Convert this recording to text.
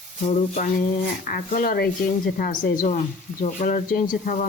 થોડુંક અને આ કલર એ ચેન્જ થશે. જો કલર ચેન્જ થવા.